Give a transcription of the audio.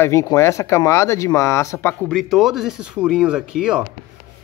Vai vir com essa camada de massa para cobrir todos esses furinhos aqui, ó.